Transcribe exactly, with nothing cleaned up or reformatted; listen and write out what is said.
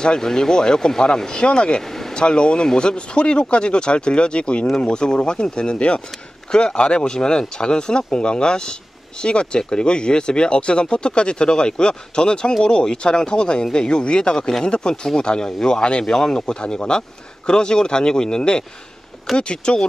잘 눌리고 에어컨 바람 시원하게 잘 나오는 모습, 소리로까지도 잘 들려지고 있는 모습으로 확인되는데요. 그 아래 보시면은 작은 수납 공간과 시거잭 그리고 유에스비 억세선 포트까지 들어가 있고요. 저는 참고로 이 차량 타고 다니는데 요 위에다가 그냥 핸드폰 두고 다녀요. 요 안에 명함 놓고 다니거나 그런 식으로 다니고 있는데, 그 뒤쪽으로